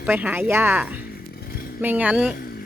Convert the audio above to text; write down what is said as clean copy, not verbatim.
ไปหาหญ้า ไม่งั้น